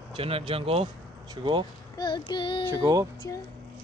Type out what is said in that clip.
Jan gov? Cha gov? Cha gov?